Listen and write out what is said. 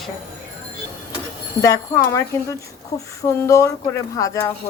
দেখো আমার কিন্তু খুব সুন্দর করে ভাজা।